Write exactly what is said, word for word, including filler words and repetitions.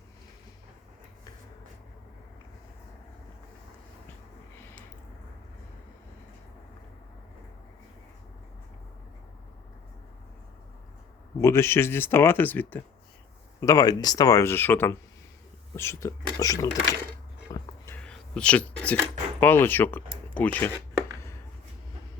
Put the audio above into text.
Будеш щось діставати звідти? Давай, діставай вже, що там? Що, ти, що там таке? Тут ще цих палочок куча.